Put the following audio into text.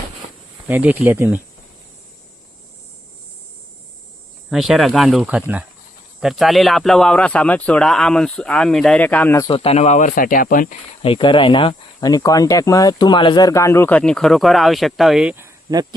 या देखल्या तुम्ही अशा गांडूळ खतना. तर चालेल, आपला वावरा सामक सोडा. आम्ही डायरेक्ट आमना स्वतःना वावरसाठी आपण हे कराय ना. आणि कॉन्टॅक्ट मग तुम्हाला जर गांडूळ खतनी खरोखर आवश्यकता होई नक्की.